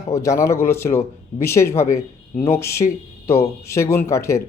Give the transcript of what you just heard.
ও জানালাগুলো ছিল বিশেষভাবে নকশিত সেগুন কাঠের।